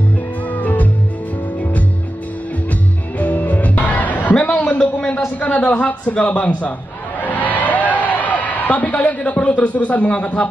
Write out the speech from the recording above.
Memang mendokumentasikan adalah hak segala bangsa. Tapi kalian tidak perlu terus-terusan mengangkat HP.